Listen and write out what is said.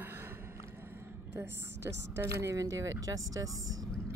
This just doesn't even do it justice.